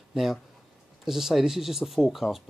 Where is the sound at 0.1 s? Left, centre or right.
Centre.